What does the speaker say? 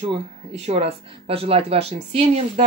Еще раз пожелать вашим семьям здоровья.